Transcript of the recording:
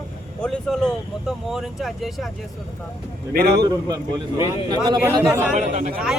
Police వాళ్ళు మొత్తం మోహరించి అది చేసి అది చేస్తున్నారు సార్. మీరు.